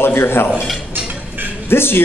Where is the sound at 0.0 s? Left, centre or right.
Left.